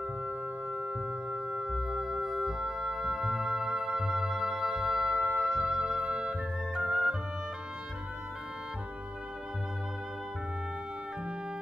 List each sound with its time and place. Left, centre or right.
0.7 s singing bowl: right
1.5 s music: right
1.9 s music: centre